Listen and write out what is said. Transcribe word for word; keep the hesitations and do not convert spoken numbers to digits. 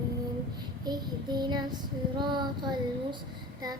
Ihdinas siratal mustaqim.